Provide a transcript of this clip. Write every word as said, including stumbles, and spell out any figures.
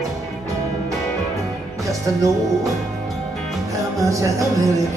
Just to know how much I really